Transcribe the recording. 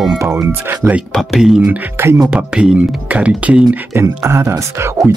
Compounds like papain, chymopapain, caricain, and others, which